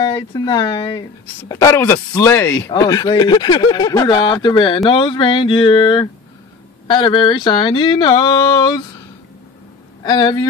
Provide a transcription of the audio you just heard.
Tonight. I thought it was a sleigh. Oh, sleigh. Rudolph the red-nosed reindeer had a very shiny nose. And if you